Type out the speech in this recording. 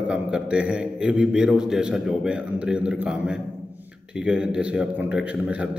काम करते हैं। ये भी वेयरहाउस जैसा जॉब है, अंदर ही अंदर काम है, ठीक है। जैसे आप कॉन्ट्रैक्शन में सर।